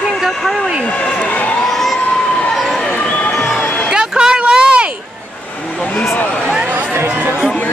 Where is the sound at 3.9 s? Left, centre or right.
Centre.